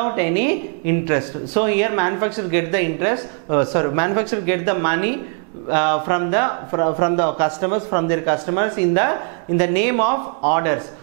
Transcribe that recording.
Any interest. So here manufacturer get the interest, sorry, manufacturer get the money from the customers, from their customers in the name of orders.